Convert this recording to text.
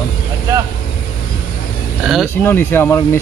মেশিনও নিছে আমার।